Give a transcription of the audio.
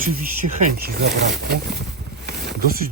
Oczywiście chęci zabrakło. Dosyć.